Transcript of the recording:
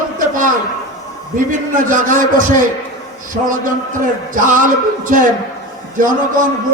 শুনতে পাই বিভিন্ন জায়গায় বসে ষড়যন্ত্রের জাল বুনছেন, জনগণ।